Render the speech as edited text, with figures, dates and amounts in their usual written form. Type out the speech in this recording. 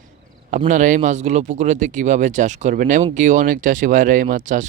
আপনারা এই মাছগুলো পুকুরেতে কিভাবে চাষ করবেন এবং কি অনেক চাষি ভাইরা এই মাছ চাষ।